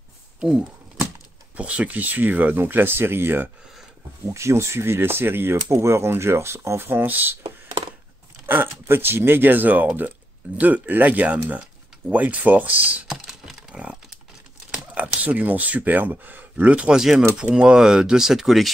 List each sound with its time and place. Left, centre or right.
0.4 s speech: centre; by 3.4 s right
4.3 s speech: right
8.5 s speech: right
13.1 s typing: centre
15.0 s speech: right; by 18.7 s centre